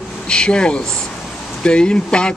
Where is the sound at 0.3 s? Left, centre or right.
Centre.